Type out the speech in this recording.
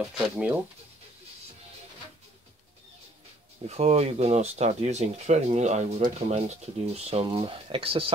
Of treadmill. Before you're gonna start using treadmill, I would recommend to do some exercise.